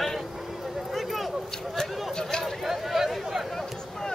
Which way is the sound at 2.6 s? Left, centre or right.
Centre.